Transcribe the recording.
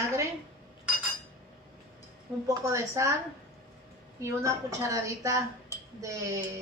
Un poco de sal y una cucharadita de